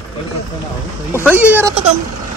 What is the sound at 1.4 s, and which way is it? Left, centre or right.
Speech, centre.